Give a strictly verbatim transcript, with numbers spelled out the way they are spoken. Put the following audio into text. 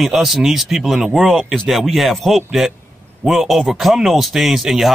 Us and these people in the world is that we have hope that we'll overcome those things and Yahweh.